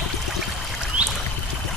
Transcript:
(no speech)